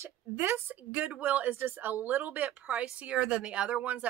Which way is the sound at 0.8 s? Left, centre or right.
Right.